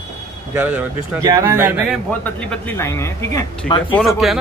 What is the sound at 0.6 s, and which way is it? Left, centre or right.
Speech, centre.